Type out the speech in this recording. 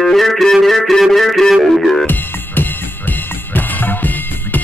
Work it, work it, work it over.